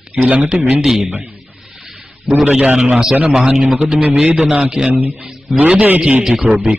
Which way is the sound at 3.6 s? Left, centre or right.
Centre.